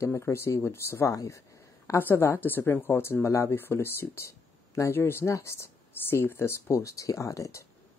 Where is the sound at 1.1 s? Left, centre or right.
Left.